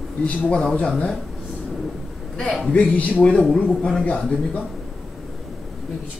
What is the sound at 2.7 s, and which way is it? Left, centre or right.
Speech, left.